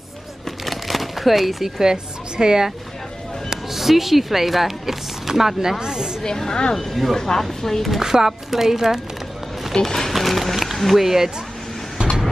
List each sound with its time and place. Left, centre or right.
0.5 s a sound: centre
1.8 s a woman's voice: right
3.4 s speech: centre
5.8 s a woman's voice: right
6.2 s speech: left
6.7 s speech: centre
8.0 s speech: centre
9.8 s speech: centre
10.1 s a sound: centre
11.0 s speech: centre